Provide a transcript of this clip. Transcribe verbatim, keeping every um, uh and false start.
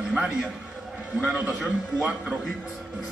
Alemania. Una anotación, cuatro hits.